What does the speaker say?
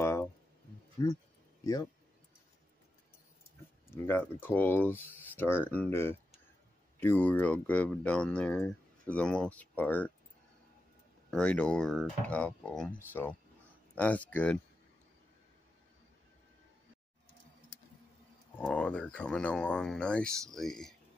Wow. Yep. Got the coals starting to do real good down there for the most part. Right over top of them, so that's good. Oh, they're coming along nicely.